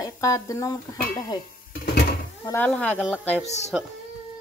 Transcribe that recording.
Iqaadino marka waxaan dhahay walaalahaaga la qaybso.